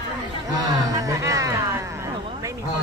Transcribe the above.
ไม่มี